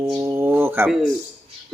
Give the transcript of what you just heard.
ครับ คือ